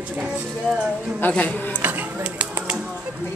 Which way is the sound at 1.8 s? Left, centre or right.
Right.